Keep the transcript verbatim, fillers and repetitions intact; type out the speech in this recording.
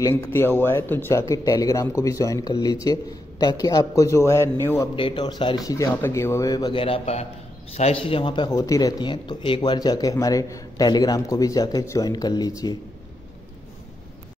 Link दिया हुआ है, तो जाके टेलीग्राम को भी ज्वाइन कर लीजिए, ताकि आपको जो है न्यू अपडेट और सारी चीज़ें वहाँ पर गिव अवे वगैरह पर सारी चीज़ें वहाँ पर होती रहती हैं। तो एक बार जाके हमारे टेलीग्राम को भी जाके ज्वाइन कर लीजिए।